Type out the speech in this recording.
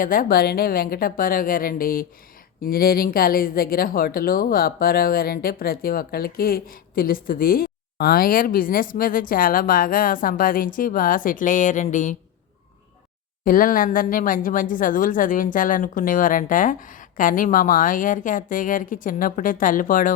కదా భరణే వెంకటప్పారావు గారండి. Engineering college దగ్గర హోటలు అప్పారావు గారంటే ప్రతి ఒక్కళ్ళకి తెలుస్తుంది. మామయ్య గారు బిజినెస్ మీద చాలా బాగా సంపాదించి బాగా సెటిల్ అయ్యారండి. పిల్లల్ని అందరినీ మంచి మంచి చదువులు చదివించాలనుకునేవారంట. కానీ మా మామయ్య గారికి అత్తయ్య గారికి చిన్నప్పుడే తల్లిపోవడం.